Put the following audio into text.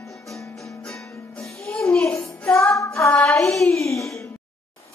¿Quién está ahí?